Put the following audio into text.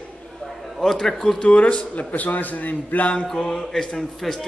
Otras culturas, las personas en blanco están.